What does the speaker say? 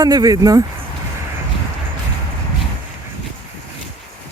Не видно.